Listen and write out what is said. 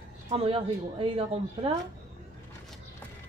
Vamos, ya os digo, he ido a comprar.